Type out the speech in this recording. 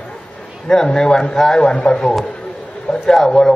เนื่องในวันคล้ายวันประสูติพระเจ้าวร